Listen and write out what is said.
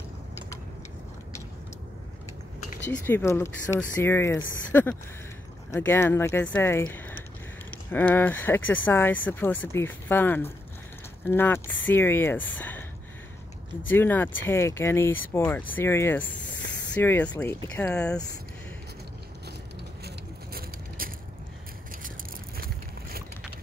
These people look so serious. Again, like I say, exercise is supposed to be fun, not serious. Do not take any sport seriously, because